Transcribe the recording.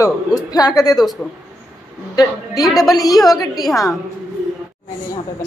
उस फाड़ के दे दो उसको। DEE हो गया डी। हाँ, मैंने यहाँ पे।